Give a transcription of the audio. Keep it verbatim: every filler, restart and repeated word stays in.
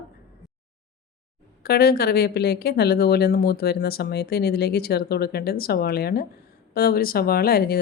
കടുകും കറിവേപ്പിലേക്ക് നല്ലതുപോലെ ഒന്ന് മൂത്ത് വരുന്ന സമയത്ത് ഇനി ഇതിലേക്ക് ചേർത്ത് കൊടുക്കേണ്ടത് സവാളയാണ്. അപ്പോൾ ഒരു സവാള അരിഞ്ഞത്.